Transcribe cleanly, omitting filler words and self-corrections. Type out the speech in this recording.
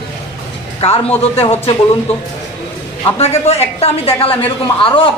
কার মদতে হচ্ছে বলুন তো? আপনাকে তো একটা আমি দেখালাম, এরকম আরও।